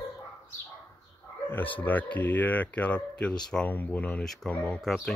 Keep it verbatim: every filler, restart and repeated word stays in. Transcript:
Essa daqui é aquela que eles falam banana de cambão, que ela tem.